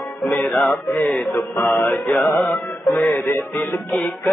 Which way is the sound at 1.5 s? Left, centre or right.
Left.